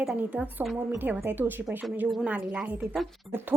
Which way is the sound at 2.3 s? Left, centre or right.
Right.